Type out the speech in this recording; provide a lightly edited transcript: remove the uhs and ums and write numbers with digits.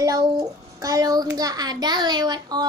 Kalau nggak ada lewat.